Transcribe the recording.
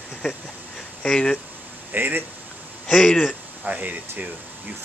Hate it. Hate it? Hate it. I hate it too. You.